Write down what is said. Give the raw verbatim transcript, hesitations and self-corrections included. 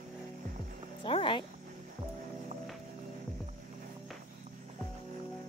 It's all right.